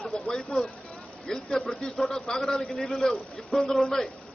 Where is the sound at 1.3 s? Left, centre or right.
Centre.